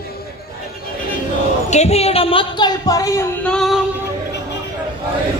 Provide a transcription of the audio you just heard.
കിഫയുടെ മക്കൾ പറയുന്നു.